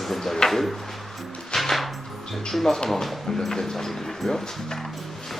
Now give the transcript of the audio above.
자료들, 제 출마 선언 관련된 자료들이고요.